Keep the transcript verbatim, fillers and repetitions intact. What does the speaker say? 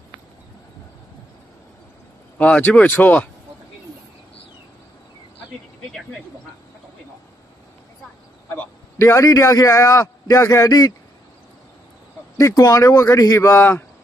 啊，这尾粗啊！掠你掠起来啊！掠起来你，你关咧，我给你翕啊！